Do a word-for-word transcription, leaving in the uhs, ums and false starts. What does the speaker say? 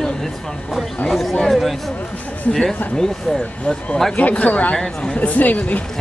It's fun course. Meet us there. Nice. Yeah. Meet us there. Let's play. My You gotta go around. Parents It's the name of the